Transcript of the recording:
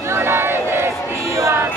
No la dejes privatizar.